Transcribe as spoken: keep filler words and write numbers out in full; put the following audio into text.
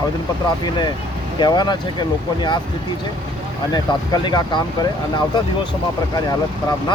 આવેદનપત્ર આપીને કહેવાના છે કે લોકોની આ સ્થિતિ છે અને તાત્કાલિક આ કામ કરે અને આવતા દિવસોમાં આ પ્રકારની હાલત ખરાબ ના.